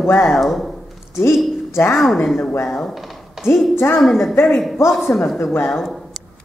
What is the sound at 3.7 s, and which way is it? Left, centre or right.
Speech, left.